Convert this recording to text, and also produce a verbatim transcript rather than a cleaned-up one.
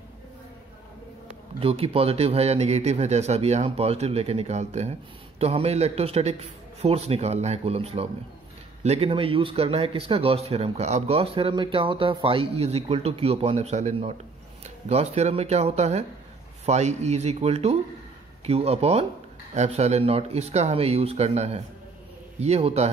जो कि पॉजिटिव है या निगेटिव है, जैसा भी है, हम पॉजिटिव लेके निकालते हैं। तो हमें इलेक्ट्रोस्टैटिक फोर्स निकालना है कूलम्स लॉ में, लेकिन हमें यूज़ करना है किसका, गॉस थ्योरम का। अब गॉस थ्योरम में क्या होता है, phi E is equal to Q upon epsilon naught. Gauss theorem में क्या होता है, phi E is equal to Q upon epsilon naught, इसका हमें यूज़ करना है। ये होता है।